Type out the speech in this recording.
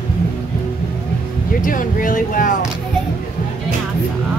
You're doing really well. Doing awesome.